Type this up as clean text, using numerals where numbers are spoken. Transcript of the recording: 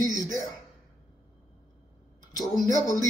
Is there. So don't never leave.